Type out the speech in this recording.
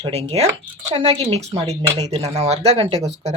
छोड़ेंगे. ಚೆನ್ನಾಗಿ ಮಿಕ್ಸ್ ಮಾಡಿದ ಮೇಲೆ ಇದನ್ನು ನಾವು ಅರ್ಧ ಗಂಟೆಗೋಸ್ಕರ.